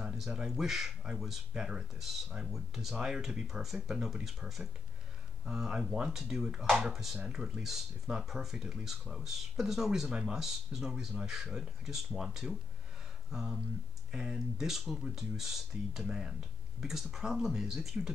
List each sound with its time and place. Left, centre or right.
0.2 s speech: centre
5.8 s speech: centre
6.9 s speech: centre
7.2 s speech: centre